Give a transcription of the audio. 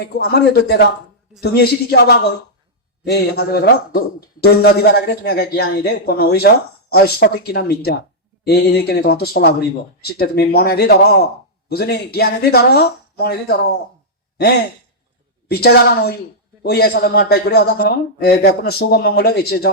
Ekku amar ye doj dedon, tumi esi dikke obak oi. Ei haje bojor doj no dibar age tumi age gyani de utponno oiso, oi sothik kina mittha. Ei kene tomar to sola puribo. Sitte tumi monedi dhoro, bujoni? Gyanedi dhoro, monedi dhoro. He, bicche jala noi. Oi asole mor bej guri hoda no, bekkuno sugo mongol ecche.